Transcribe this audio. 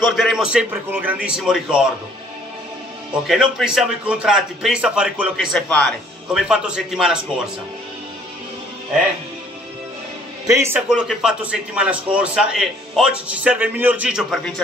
Ricorderemo sempre con un grandissimo ricordo. Ok, non pensiamo ai contratti, pensa a fare quello che sai fare, come hai fatto settimana scorsa. Pensa a quello che hai fatto settimana scorsa e oggi ci serve il miglior Gigio per vincere.